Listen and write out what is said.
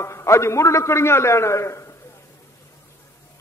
اج مڑ لکڑیاں لین آیا۔